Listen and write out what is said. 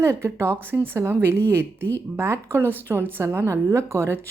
இருக்க டாக்ஸின்ஸ் எல்லாம் வெளியேற்றி பேட் கொலஸ்ட்ரால்ஸ் எல்லாம் நல்லா குறைச்சி.